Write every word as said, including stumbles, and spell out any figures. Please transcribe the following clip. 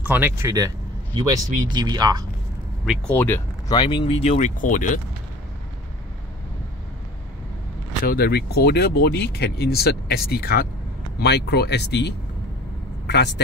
Connect to the U S B D V R recorder, driving video recorder. So the recorder body can insert S D card, micro S D, class.